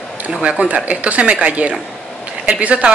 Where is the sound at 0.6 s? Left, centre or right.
Right.